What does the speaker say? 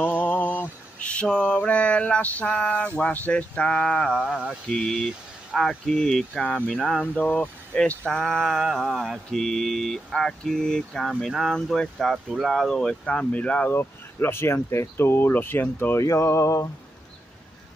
Sobre las aguas está aquí, aquí caminando, está aquí, aquí caminando, está a tu lado, está a mi lado, lo sientes tú, lo siento yo.